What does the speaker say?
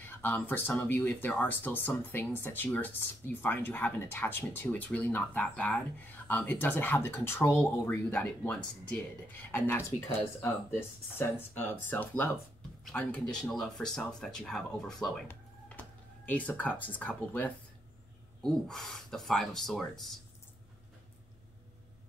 For some of you, if there are still some things that you find you have an attachment to, it's really not that bad. It doesn't have the control over you that it once did. And that's because of this sense of self-love, unconditional love for self that you have overflowing. Ace of Cups is coupled with, oof, the Five of Swords.